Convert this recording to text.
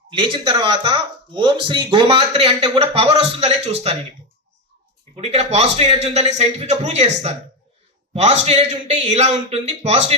లేచిన తర్వాత ఓం శ్రీ గోమాత్రి అంటే కూడా పవర్ వస్తుందనే చూస్తాను నేను. ఇప్పుడు ఇక్కడ పాజిటివ్ ఎనర్జీ ఉందని సైంటిఫిక్గా ప్రూవ్ చేస్తాను. పాజిటివ్ ఎనర్జీ ఉంటే ఇలా ఉంటుంది, పాజిటివ్.